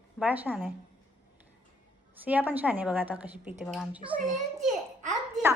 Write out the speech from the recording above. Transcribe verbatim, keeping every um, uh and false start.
बाळ छान आहे. सिया पण छान आहे बघा, आता कशी पिते बघा आमची सिया.